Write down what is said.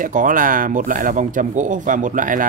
Sẽ có là một loại là vòng trầm gỗ và một loại là.